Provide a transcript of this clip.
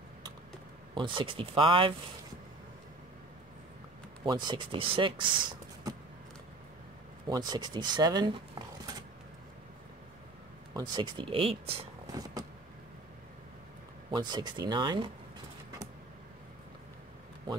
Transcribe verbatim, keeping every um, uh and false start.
one sixty-five, one sixty-six, one sixty-seven, one sixty-eight, one sixty-nine, one